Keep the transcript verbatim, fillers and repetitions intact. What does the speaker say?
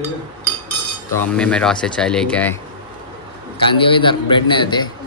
तो अम्मी मेरे वास्ते चाय लेके आए। कांदी इधर ब्रेड नहीं देते।